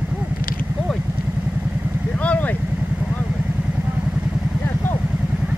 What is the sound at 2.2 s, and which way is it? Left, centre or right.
Vehicle, centre.